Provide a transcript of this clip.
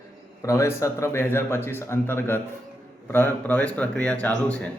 પ્રવેશ સત્ર 2025 અંતર્ગત પ્રવેશ પ્રક્રિયા ચાલુ છે.